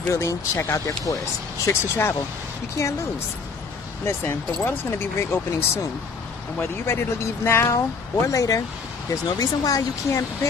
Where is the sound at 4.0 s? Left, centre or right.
Left.